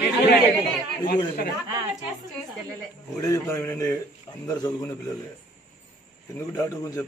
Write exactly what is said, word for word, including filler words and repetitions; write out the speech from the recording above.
ఒకటే చెప్తాను వినండి, అందరు చదువుకునే పిల్లలే. ఎందుకు డాక్టర్ గురించి?